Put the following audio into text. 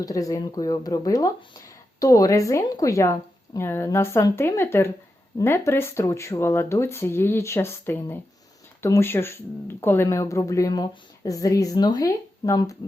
Тут резинкою обробила, то резинку я на сантиметр не пристрочувала до цієї частини. Тому що коли ми оброблюємо зріз ноги, нам